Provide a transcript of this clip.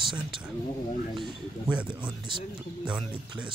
Center. We are the only place.